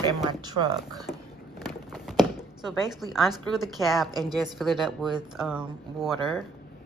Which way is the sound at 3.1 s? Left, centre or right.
Centre.